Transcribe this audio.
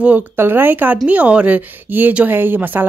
वो तल रहा है एक आदमी, और ये जो है ये मसाला।